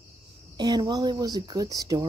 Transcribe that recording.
And while it was a good story,